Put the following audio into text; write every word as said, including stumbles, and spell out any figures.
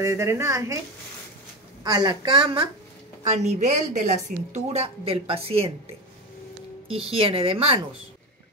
De drenaje a la cama a nivel de la cintura del paciente. Higiene de manos.